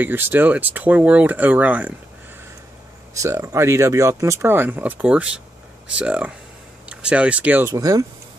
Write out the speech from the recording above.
Figure still, it's Toyworld Orion. So, IDW Optimus Prime, of course. So, see how he scales with him.